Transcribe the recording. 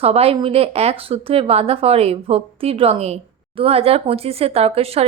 সবাই মিলে এক সূত্রে বাঁধা পড়ে ভক্তির রঙে। 2025-এ তারকেশ্বর।